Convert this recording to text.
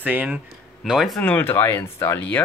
10 1903 installiert.